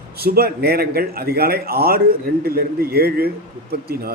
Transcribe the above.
சுப நேரங்கள் அதிகாலை 6:02 7:34.